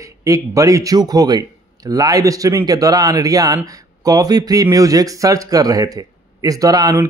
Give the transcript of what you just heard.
एक बड़ी चूक हो गई। लाइव स्ट्रीमिंग के दौरान Ryan copy free music search कर रहे थे। इस दौरान।